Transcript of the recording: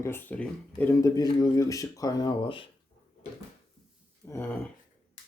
Göstereyim. Elimde bir UV ışık kaynağı var.